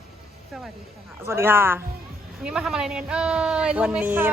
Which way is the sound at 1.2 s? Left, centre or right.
Centre.